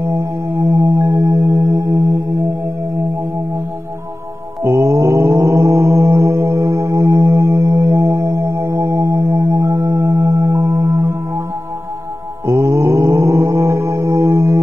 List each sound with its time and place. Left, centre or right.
0.6 s singing bowl: right
4.6 s mantra: right
12.4 s music: right